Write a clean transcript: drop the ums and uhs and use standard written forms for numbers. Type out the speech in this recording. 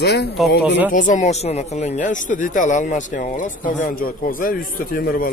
Top toza. Oldin toza mashinani qilingan, 3 ta detal almashgan xolos, qolgan joy toza, 100 ta temir.